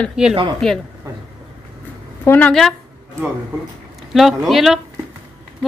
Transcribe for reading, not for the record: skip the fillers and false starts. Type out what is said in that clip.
ये लो, ये लो, फोन आ गया। लो, ये लो।